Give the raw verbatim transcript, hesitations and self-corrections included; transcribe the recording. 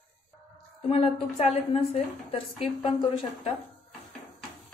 तुम्हाला तूप चालत नसेल तर स्किप पण करू शकता.